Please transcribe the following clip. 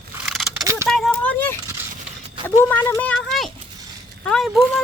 อยู่ใต้ท้องรถไง ไอ้บูมาเดี๋ยวแม่เอาให้ เอาไอ้บูมา